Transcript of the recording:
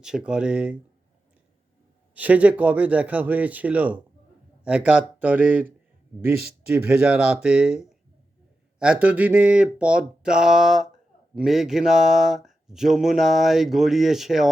ইচ্ছে করে। সে যে কবে দেখা হয়েছিল ৭১-এর বৃষ্টি ভেজা রাতে। এতদিনে পদ্মা, মেঘনা, যমুনায় গড়িয়েছে।